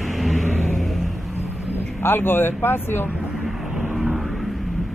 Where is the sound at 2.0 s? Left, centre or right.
Left.